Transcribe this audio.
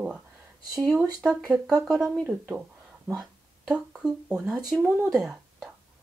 は、使用した結果から見ると全く同じものであった。